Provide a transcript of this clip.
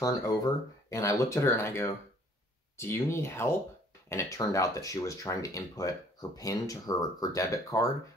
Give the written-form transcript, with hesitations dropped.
Turn over, and I looked at her and I go, "Do you need help?" And it turned out that she was trying to input her PIN to her debit card.